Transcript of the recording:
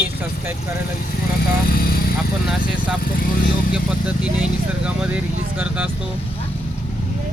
Subscribe करायला विसरू नका. आपण असे साप पकडून योग्य पद्धतीने निसर्गामध्ये रिलीज करत असतो.